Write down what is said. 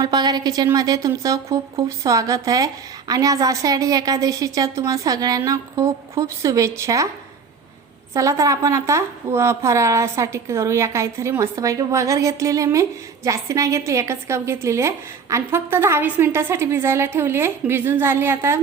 पगारे किचनमध्ये तुमचं खूप खूप स्वागत आहे आणि आज आषाढी एकादशीच्या तुम्हा सगळ्यांना खूप खूप शुभेच्छा. चला तर आपण आता फराळासाठी करूया काहीतरी मस्तपैकी. भगर घेतलेली आहे मी, जास्ती नाही घेतली, एकच कप घेतलेली आहे आणि फक्त 10-20 मिनटासाठी भिजायला ठेवली आहे. भिजून झाली आता.